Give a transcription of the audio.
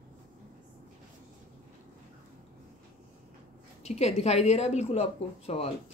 ठीक है, दिखाई दे रहा है बिल्कुल आपको सवाल।